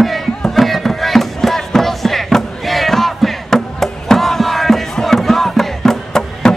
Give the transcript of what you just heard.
Liberation, that's bullshit. Get off it. Walmart is for profit.